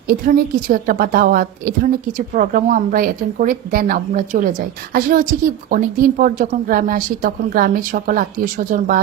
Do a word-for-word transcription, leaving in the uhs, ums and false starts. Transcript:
এ ধরনের কিছু একটা বা দাওয়াত, এ ধরনের কিছু প্রোগ্রামও আমরা অ্যাটেন্ড করে দেন আমরা চলে যাই। আসলে হচ্ছে কি, অনেকদিন পর যখন গ্রামে আসি তখন গ্রামের সকল আত্মীয় স্বজন বা।